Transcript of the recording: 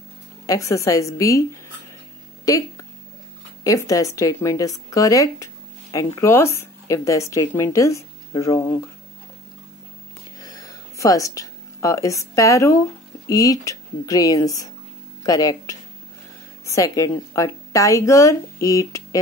Exercise B. Tick if the statement is correct and cross if the statement is wrong. First, a sparrow eat grains. Correct. Second, a tiger eat